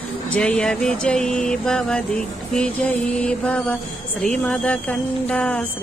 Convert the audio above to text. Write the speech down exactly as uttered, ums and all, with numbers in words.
జయ విజయీ భవ దిగ్విజయీ భవ శ్రీమదఖండ. శ్రీ.